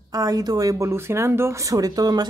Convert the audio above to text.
Ha ido evolucionando, sobre todo más.